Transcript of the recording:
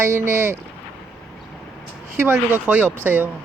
라인에 휘발유가 거의 없어요.